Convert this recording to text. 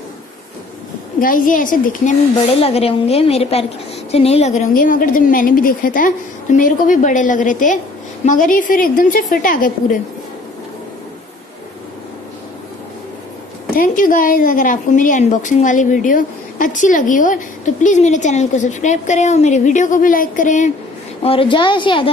Guys ये ऐसे दिखने में बड़े लग रहे होंगे, मेरे पैर से नहीं लग रहे होंगे, मगर जब मैंने भी देखा था तो मेरे को भी बड़े लग रहे थे, मगर ये फिर एकदम से फिट आ गए पूरे। Thank you guys. अगर आपको मेरी अनबॉक्सिंग वाली वीडियो अच्छी लगी हो तो प्लीज़ मेरे चैनल को सब्सक्राइब करें और मेरे वीडियो को भी लाइक करें और ज़्यादा से ज़्यादा।